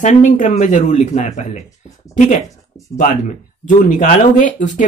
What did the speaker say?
Ascending क्रम में जरूर लिखना है पहले, ठीक है। बाद में जो निकालोगे उसके